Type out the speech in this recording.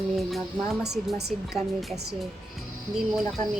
Magmamasid-masid kami kasi hindi muna kami.